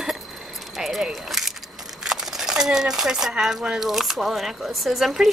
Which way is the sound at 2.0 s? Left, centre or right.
Centre.